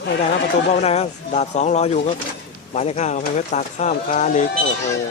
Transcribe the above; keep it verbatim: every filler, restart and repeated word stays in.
ไม่ได้ครับประตูบอลไม่ได้ครับดาบสองรออยู่ครับหมายเลขห้ากำแพงเพชรตักข้ามคานอีกโอ้โห